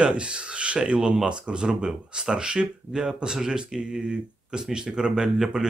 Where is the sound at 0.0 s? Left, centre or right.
Right.